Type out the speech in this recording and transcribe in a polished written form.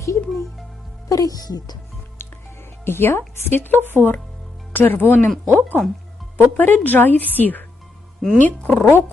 Пішохідний перехід. Я світлофор. Червоним оком попереджаю всіх. Ні кроку.